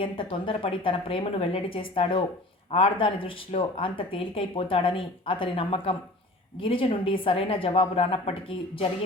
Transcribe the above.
ఎంత తొందరపడి తన ప్రేమను వెల్లడి చేస్తాడో ఆడదాని దృష్టిలో అంత తేలికైపోతాడని అతని నమ్మకం. గిరిజ నుండి సరైన జవాబు రానప్పటికీ జరిగిన.